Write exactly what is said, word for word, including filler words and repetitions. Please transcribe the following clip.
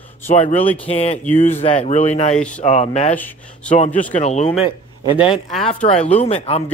So I really can't use that really nice uh, mesh. So I'm just gonna loom it. And then after I loom it, I'm